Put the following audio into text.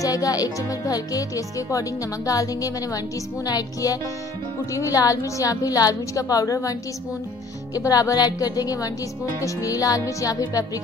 जाएगा। एक चम्मच भर के टेस्ट के अकॉर्डिंग नमक डाल देंगे। मैंने 1 टीस्पून ऐड किया है। कुटी हुई लाल मिर्च या फिर लाल मिर्च का पाउडर 1 टीस्पून के बराबर ऐड कर देंगे। 1 टीस्पून कश्मीरी लाल मिर्च या फिर पेपरिका।